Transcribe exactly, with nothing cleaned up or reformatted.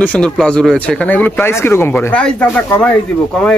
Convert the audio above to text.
সুন্দর প্লাজো রয়েছে এখানে। এগুলো প্রাইস কিরকম পড়ে? প্রাইস দাদা কমাই দিব, কমাই।